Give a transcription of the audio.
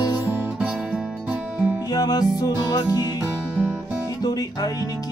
山裾の秋、一人会いに来。